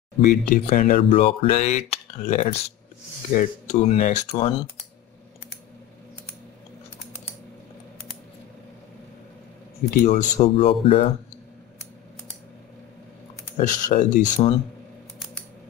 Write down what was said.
Bitdefender blocked it. Let's get to next one. It is also blocked. Let's try this one.